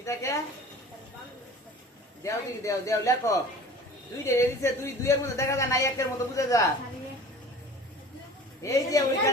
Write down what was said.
এটাকে দেও দিকে দেও দেও লেখো। দুইটা দিছে, দুই দুইয়ের মধ্যে দেখা যায় না, একের মতো বুঝা যায়। এই যে ওইখানে।